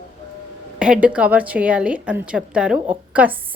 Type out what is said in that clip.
Head cover చేయాలి అని చెప్తారు. ఒక్క.